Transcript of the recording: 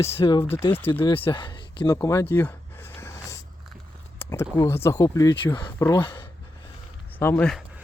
В дитинстві дивився кінокомедію, таку захоплюючу про саме.